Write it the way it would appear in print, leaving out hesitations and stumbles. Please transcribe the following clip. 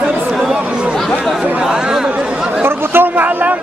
اربطوهم على.